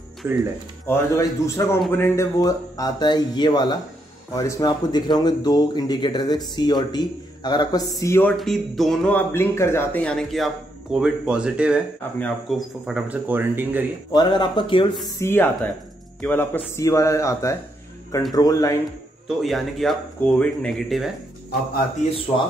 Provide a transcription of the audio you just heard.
Field है। और जो गाइस दूसरा कंपोनेंट है वो आता है ये वाला, और इसमें आपको दिख रहे होंगे दो इंडिकेटर है, सी और टी। अगर आपका सी और टी दोनों आप ब्लिंक कर जाते हैं यानी कि आप कोविड पॉजिटिव है, अपने आप को फटाफट से क्वारंटीन करिए। और अगर आपका केवल सी आता है, केवल आपका सी वाला आता है कंट्रोल लाइन, तो यानी कि आप कोविड नेगेटिव है। अब आती है स्वाब।